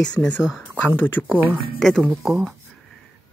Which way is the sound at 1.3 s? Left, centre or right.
Right.